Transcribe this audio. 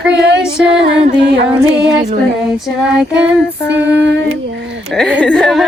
Creation and the only explanation I can see is.